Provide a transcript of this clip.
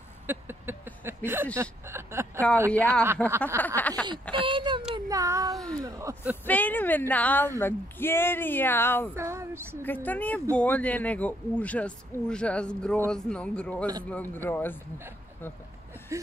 Misliš kao ja? Fenomenalno! Fenomenalno, genijalno. Savršeno. Kaj to nije bolje nego užas, užas, grozno, grozno, grozno.